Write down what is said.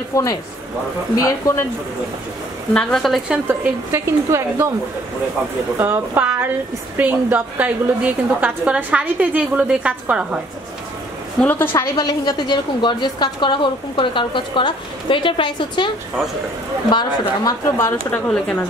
কোণের, বিয়ের কোণের নাগরা কালেকশন। তো এটা কিন্তু একদম পার্ল, স্প্রিং, দবকা এগুলো দিয়ে কিন্তু কাজ করা। শাড়িতে যেগুলো দিয়ে কাজ করা হয়, মূলত শাড়ি বা লেহেঙ্গাতে যেরকম গর্জিয়াস কাজ করা হয় ওরকম করে কারুকাজ করা। তো এটার প্রাইস হচ্ছে 1200 টাকা, মাত্র 1200 টাকা হলে কেনা।